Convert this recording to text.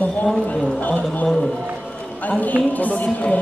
Hornbill on the morrow. I came to seek your